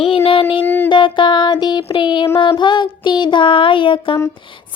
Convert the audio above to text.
దీననిందకాది ప్రేమ భక్తిదాయకం.